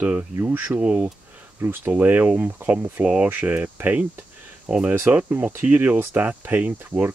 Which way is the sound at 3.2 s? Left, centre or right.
Right.